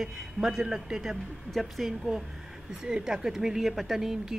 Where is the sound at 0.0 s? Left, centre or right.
Centre.